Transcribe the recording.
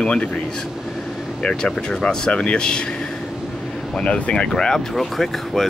Degrees. Air temperature is about 70-ish. One other thing I grabbed real quick was